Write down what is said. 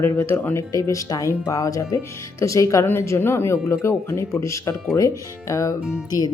ভেতর অনেকটাই বেশ টাইম পাওয়া যাবে। তো সেই কারণের জন্য আমি ওগুলোকে ওখানেই পরিষ্কার করে দিয়ে।